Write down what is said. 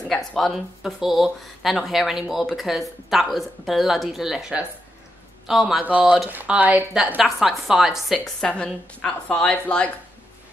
And gets one before they're not here anymore, because that was bloody delicious. Oh my god, that's like 5, 6, 7 out of 5. Like,